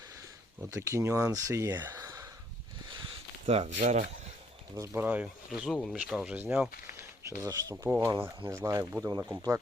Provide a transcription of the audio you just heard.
Отакі нюанси є. Так, зараз розбираю фрезу, мішка вже зняв, ще заштампована, не знаю, буде вона комплект.